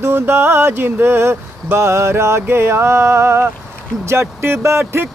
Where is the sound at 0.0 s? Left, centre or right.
Right.